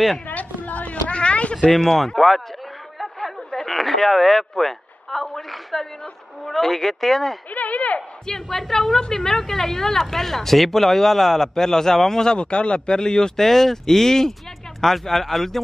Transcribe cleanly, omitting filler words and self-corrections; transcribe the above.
Bien. Simón. Guacha. Ya ves, pues. Aún está bien oscuro. ¿Y qué tiene? Mire, mire. Si encuentra uno primero que le ayude a la perla. Sí, pues le va a ayudar a la perla. O sea, vamos a buscar a la perla y yo ustedes. Y al último.